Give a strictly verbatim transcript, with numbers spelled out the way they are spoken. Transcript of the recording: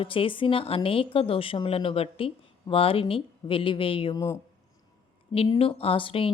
చేసిన అనేక దోషములను బట్టి వారిని వెలివేయుము. నిన్ను ఆశ్రయి.